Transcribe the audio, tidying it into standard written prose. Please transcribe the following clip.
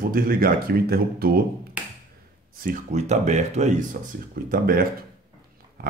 Vou desligar aqui o interruptor. Circuito aberto é isso, ó, circuito aberto.